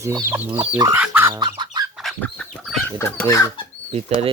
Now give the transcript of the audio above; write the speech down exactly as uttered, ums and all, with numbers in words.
যে মুরগির ছাপ, এটাকে ভিতরে।